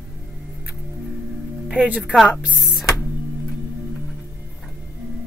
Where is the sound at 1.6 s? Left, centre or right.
Centre.